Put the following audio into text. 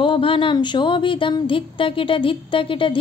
శోభనం శోభితం ధిత్తకిట ధిత్తకిట.